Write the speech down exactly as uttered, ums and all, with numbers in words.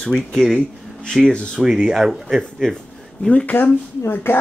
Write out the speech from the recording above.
Sweet kitty. She is a sweetie. I if if you would come, you would come.